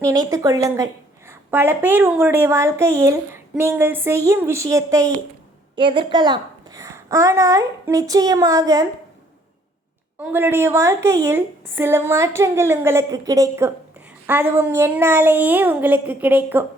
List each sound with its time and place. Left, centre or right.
0.0 s a woman's voice: centre
10.2 s a woman's voice: centre